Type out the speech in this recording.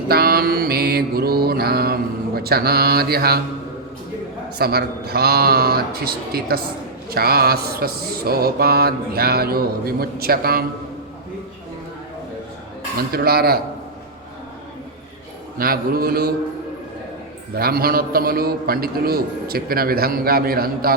తాం మే గురూణాం వచనాదిహ సమర్థాధిష్ఠితశ్చాస్వసోపాధ్యాయో విముచ్యతాం. మంత్రులారా, నా గురువులు బ్రాహ్మణోత్తములు పండితులు చెప్పిన విధంగా మీరంతా.